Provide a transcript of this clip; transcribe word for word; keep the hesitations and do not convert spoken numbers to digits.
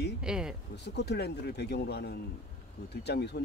예. 그 스코틀랜드를 배경으로 하는 그 들장미 소녀.